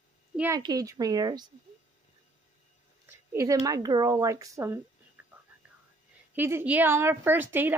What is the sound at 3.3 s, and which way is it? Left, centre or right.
A woman's voice, centre.